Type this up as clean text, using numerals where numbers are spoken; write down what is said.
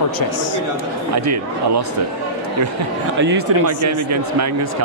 For chess. I did. I lost it. I used it in my game against Magnus.